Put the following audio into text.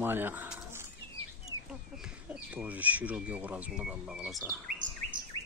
Тоже широкий қораз болады, Алла қаласа.